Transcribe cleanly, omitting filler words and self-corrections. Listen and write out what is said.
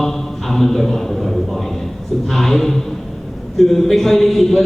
ทำมันบ่อยๆบ่อยๆบ่อยๆเนี่ยสุดท้าย คือไม่ค่อยได้คิดว่า